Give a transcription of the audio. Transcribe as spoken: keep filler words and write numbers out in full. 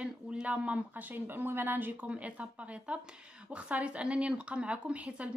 ولا ما نبقاش. المهم أنا نجيكم étape par étape، واختاريت انني نبقى معكم حيت.